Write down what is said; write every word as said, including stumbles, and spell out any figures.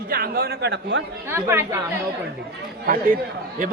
तिच्या अंगावर नका टाकू हा. ती बघ, तिच्या अंगावर पडली पाटीत. हे.